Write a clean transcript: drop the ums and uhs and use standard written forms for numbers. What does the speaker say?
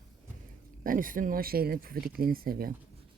Ben üstünün o şeylerini, pufudiklerini seviyorum.